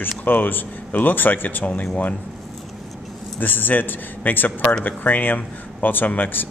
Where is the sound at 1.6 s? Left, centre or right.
Left.